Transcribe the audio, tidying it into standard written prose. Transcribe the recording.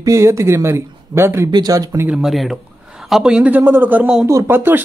இப்பயே ஏற்றிக்கிற மாதிரி, பேட்டரி இப்பயே சார்ஜ் பண்ணிக்கிற மாதிரி ஆகிடும். அப்போ இந்த ஜென்மத்தோட கர்மா வந்து ஒரு 10 வருஷம்.